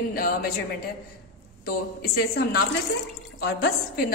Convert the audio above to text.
Measurement है। तो इसे हम नाप लेते हैं और बस फिर।